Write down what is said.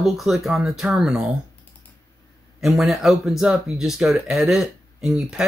Double click on the terminal, and when it opens up, you just go to edit and you